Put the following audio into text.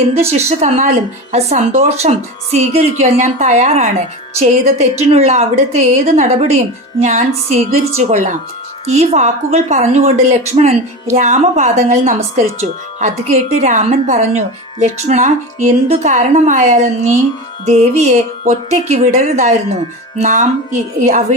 എന്ത് ശിക്ഷ തന്നാലും അത് സന്തോഷം സ്വീകരിക്കുവാൻ ഞാൻ തയ്യാറാണ്. ചെയ്ത തെറ്റിനുള്ള അവിടുത്തെ ഏത് നടപടിയും ഞാൻ സ്വീകരിച്ചു കൊള്ളാം. ഈ വാക്കുകൾ പറഞ്ഞുകൊണ്ട് ലക്ഷ്മണൻ രാമപാദങ്ങൾ നമസ്കരിച്ചു. അത് കേട്ട് രാമൻ പറഞ്ഞു, ലക്ഷ്മണ, എന്തു കാരണമായാലും നീ ദേവിയെ ഒറ്റയ്ക്ക് വിടരുതായിരുന്നു. നാം.